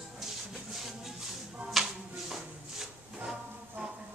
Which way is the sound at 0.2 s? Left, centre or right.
Centre.